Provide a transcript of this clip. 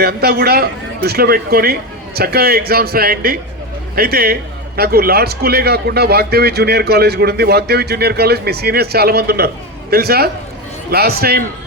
అంతా కూడా దృష్టిలో పెట్టుకొని చక్కగా ఎగ్జామ్స్ రాయండి. అయితే నాకు లార్డ్ స్కూలే కాకుండా వాగ్దేవి జూనియర్ కాలేజ్ కూడా ఉంది. వాగ్దేవి జూనియర్ కాలేజ్ మీ సీనియర్స్ చాలామంది ఉన్నారు తెలుసా? Last time